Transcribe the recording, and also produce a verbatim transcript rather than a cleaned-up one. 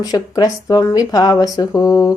शुक्रस्त्वं विभावसुः।